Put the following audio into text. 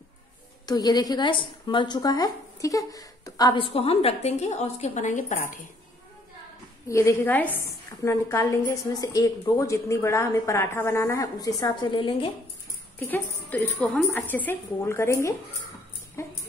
तो ये देखिए गाइस मल चुका है, ठीक है। तो अब इसको हम रख देंगे और उसके बनाएंगे पराठे। ये देखिए गाइस अपना निकाल लेंगे इसमें से एक डो, जितनी बड़ा हमें पराठा बनाना है उस हिसाब से ले लेंगे, ठीक है। तो इसको हम अच्छे से गोल करेंगे, ठीक है।